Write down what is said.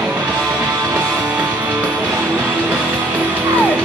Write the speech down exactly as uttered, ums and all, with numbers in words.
(no speech)